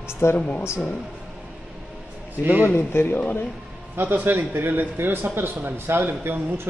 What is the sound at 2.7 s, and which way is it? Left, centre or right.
Speech, left.